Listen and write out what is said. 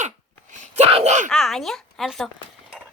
아니야! 아, 아니야? 알았어.